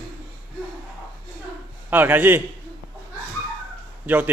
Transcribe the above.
好，开始。约。